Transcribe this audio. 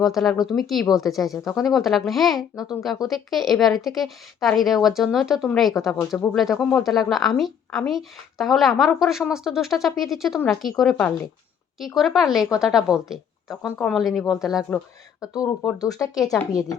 বলতে লাগলো, তুমি কি বলতে চাইছো? তখনই বলতে লাগলো, হ্যাঁ, নতুন কাকু থেকে এবারে থেকে তাড়িয়ে দেওয়ার জন্যই তো তোমরা এই কথা বলছো। বুবলাই তখন বলতে লাগলো, আমি আমি তাহলে আমার উপরে সমস্ত দোষটা চাপিয়ে দিচ্ছ তোমরা, কি করে পারলে, কি করে পারলে এই কথাটা বলতে? তখন কমলিনী বলতে লাগলো, তোর উপর দোষটা কে চাপিয়ে দিচ্ছে?